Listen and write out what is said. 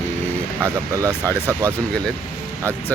आणि आज आपल्याला 7:30 वाजून गेलेत. आजचं.